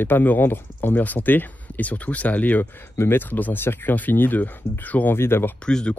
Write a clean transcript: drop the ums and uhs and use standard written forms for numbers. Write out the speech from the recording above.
Pas me rendre en meilleure santé et surtout ça allait me mettre dans un circuit infini de toujours envie d'avoir plus de